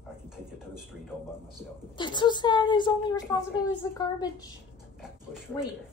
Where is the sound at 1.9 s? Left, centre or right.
Centre.